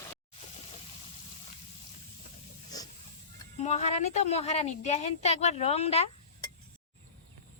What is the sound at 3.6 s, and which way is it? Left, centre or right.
A woman's voice, centre.